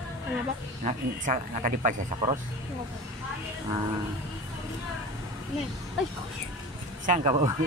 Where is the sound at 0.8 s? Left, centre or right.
Right.